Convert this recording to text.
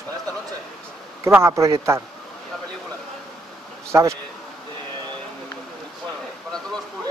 Para esta noche. ¿Qué van a proyectar? Una película. ¿Sabes? Bueno, para todos los públicos.